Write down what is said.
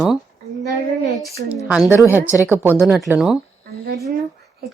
అందరూ నేర్చుకున్నారు. అందరూ హెచ్చరిక పొందునట్లును. అందరూ.